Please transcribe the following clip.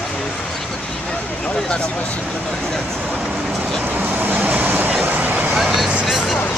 Oni chodzili.